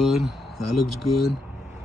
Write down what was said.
Good. That looks good.